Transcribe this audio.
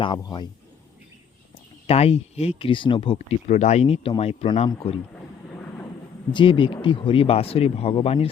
লাভ হয়। তাই হে কৃষ্ণ ভক্তি প্রদায়িনী, তোমায় প্রণাম করি। যে ব্যক্তি হরিবাসরে ভগবানের